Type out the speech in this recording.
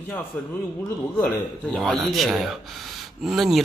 一下分出去50多个嘞，这家我的天呀！那你。